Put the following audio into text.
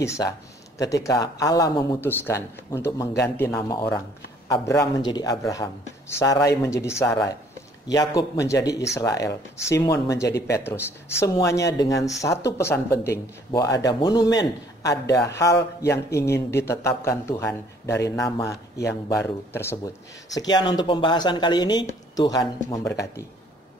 Kisah ketika Allah memutuskan untuk mengganti nama orang. Abram menjadi Abraham, Sarai menjadi Sarai, Yakub menjadi Israel, Simon menjadi Petrus. Semuanya dengan satu pesan penting, bahwa ada monumen, ada hal yang ingin ditetapkan Tuhan dari nama yang baru tersebut. Sekian untuk pembahasan kali ini, Tuhan memberkati.